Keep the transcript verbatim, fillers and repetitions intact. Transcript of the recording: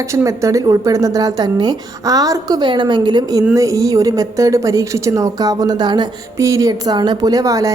മെത്തേഡിൽ ഉൾപ്പെടുന്നതിനാൽ തന്നെ ആർക്കു വേണമെങ്കിലും ഇന്ന് ഈ ഒരു മെത്തേഡ് പരീക്ഷിച്ച് നോക്കാവുന്നതാണ്. പീരിയഡ്സ് ആണ്, പുലവാല.